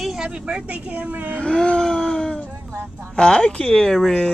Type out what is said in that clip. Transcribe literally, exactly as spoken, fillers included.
Happy birthday, Cameron. Hi, Karen.